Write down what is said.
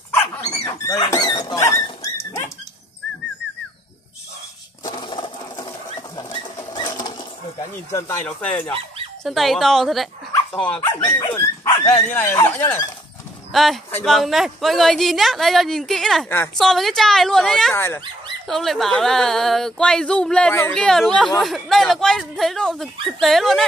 Đây là to. Được cái nhìn chân tay nó phê nhỉ. Chân tay to thật đấy. To luôn. Đây như này rõ nhất này. Đây, vâng đây, mọi người nhìn nhá, đây cho nhìn kỹ này. So với cái chai luôn đấy nhá. Không lại bảo là quay zoom lên nọ kia đúng không? Đây là quay thấy độ thực tế luôn đấy.